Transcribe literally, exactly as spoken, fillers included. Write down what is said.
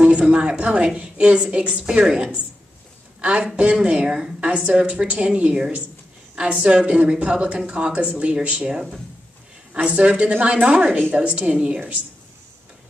Me from my opponent is experience. I've been there. I served for ten years. I served in the Republican caucus leadership. I served in the minority those ten years.